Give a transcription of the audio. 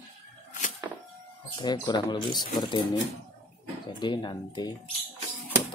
Oke, kurang lebih seperti ini. Jadi nanti.